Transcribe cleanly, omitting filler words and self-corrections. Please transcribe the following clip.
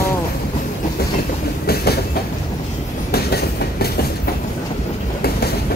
(no speech)